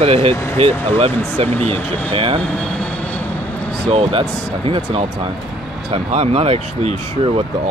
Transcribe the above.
It hit 1170 in Japan. So I think that's an all-time high. I'm not actually sure what the